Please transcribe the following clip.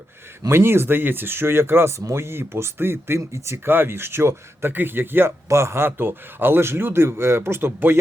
Мені здається, що якраз мої пости тим і цікаві, що таких, як я, багато. Але ж люди просто бояться.